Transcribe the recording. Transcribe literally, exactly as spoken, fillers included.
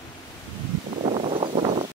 (no speech)